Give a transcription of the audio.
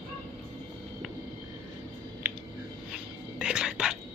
देख लो एक बार।